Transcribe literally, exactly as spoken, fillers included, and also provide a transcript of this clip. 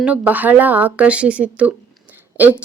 ಬಹಳ ಆಕರ್ಷಿಸಿತು.